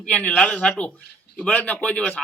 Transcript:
રૂપિયાની લાલચ હાટું એ બળદને કોઈ દિવસ.